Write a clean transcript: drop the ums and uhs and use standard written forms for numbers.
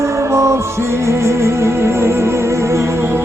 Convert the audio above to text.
없이.